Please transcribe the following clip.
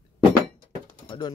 I done.